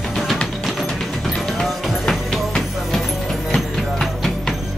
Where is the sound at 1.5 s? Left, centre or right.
Centre.